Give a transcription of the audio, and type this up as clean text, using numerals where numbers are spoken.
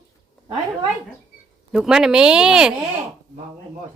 ไปลูกไป ลุกมาหน่อยแม่ แม่ มา